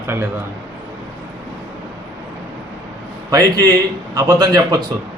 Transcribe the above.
మాట్లాడలేదా? పైకి అబద్ధం చెప్పచ్చు.